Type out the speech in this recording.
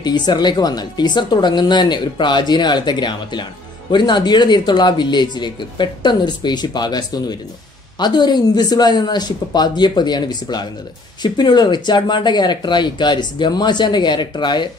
ടീസറിലേക്ക് വന്നാൽ ടീസർ തുടങ്ങുന്ന തന്നെ ഒരു പ്രാചീന കാലത്തെ ഗ്രാമത്തിലാണ്. ഒരു നദിയുടെ തീരത്തുള്ള ആ വില്ലേജിലേക്ക് പെട്ടെന്നൊരു സ്പേസ് ഷിപ്പ് ആകാശത്തുനിന്ന് വരുന്നു. അതുവരെ ഇൻവിസിബിൾ ആയി നിന്ന ഷിപ്പ് പതിയെ പതിയാണ് വിസിബിൾ ആകുന്നത്. ഷിപ്പിനുള്ള റിച്ചാർഡ് മാന്റെ ക്യാരക്ടറായ ഇക്കാരിസ് ഗമ്മാച്ചാന്റെ ക്യാരക്ടറായ